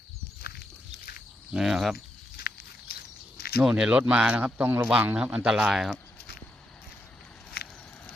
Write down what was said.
นี่ครับ นู่นเห็นรถมานะครับ ต้องระวังนะครับ อันตรายครับ